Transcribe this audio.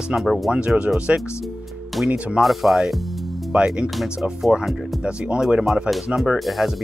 This number 1006, we need to modify by increments of 400. That's the only way to modify this number. It has to be